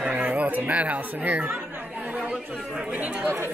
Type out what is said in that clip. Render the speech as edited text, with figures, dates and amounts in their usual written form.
Oh, it's a madhouse in here.